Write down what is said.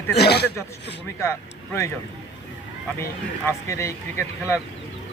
এতে তোমাদের যথেষ্ট ভূমিকা প্রয়োজন। আমি আজকের এই ক্রিকেট খেলার